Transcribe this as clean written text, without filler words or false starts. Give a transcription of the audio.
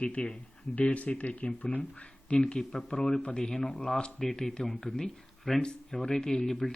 అయితే డేట్స్ అయితే చెప్పును. దీనికి ఫిబ్రవరి 15 లాస్ట్ డేట్ అయితే ఉంటుంది. ఫ్రెండ్స్, ఎవరైతే ఎలిజిబిలిటీ.